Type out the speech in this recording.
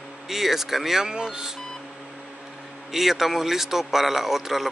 Y escaneamos. Y ya estamos listos para la otra.